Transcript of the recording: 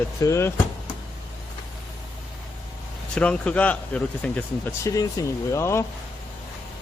트렁크가 이렇게 생겼습니다. 7인승이고요.